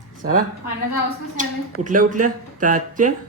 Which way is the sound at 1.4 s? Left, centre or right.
Right.